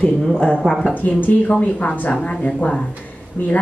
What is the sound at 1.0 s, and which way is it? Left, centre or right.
Speech, left.